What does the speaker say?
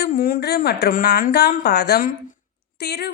3 மற்றும் 4ஆம் பாதம், திரு.